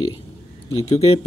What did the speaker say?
ये क्योंकि।